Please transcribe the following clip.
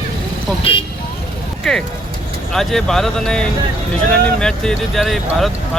Okay. આજે ભારત અને ન્યૂઝીલેન્ડની match થઈ હતી ત્યારે ભારત.